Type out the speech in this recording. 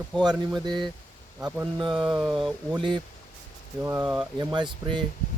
फवारणीमध्ये आपण ओलिप किंवा MI spray.